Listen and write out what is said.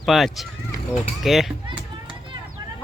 5. Okay.